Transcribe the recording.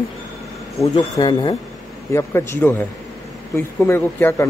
वो जो फैन है ये आपका जीरो है, तो इसको मेरे को क्या करना।